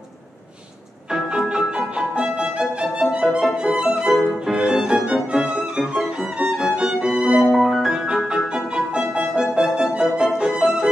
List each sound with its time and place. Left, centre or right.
1.5 s music: centre
3.1 s violin: centre
5.0 s music: centre
6.7 s violin: centre
7.4 s music: centre
8.4 s music: centre